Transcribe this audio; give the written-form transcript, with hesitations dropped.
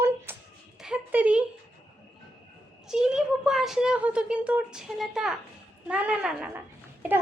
ধ্যাত্তেরি, চিনি ফুপু আসলে হতো, কিন্তু ওর ছেলেটা, না না না না না, এটা।